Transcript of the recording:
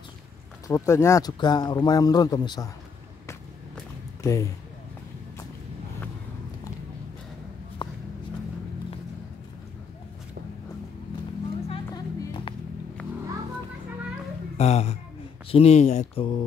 Rutenya juga lumayan menurun pemirsa. Oke. Nah, sini yaitu.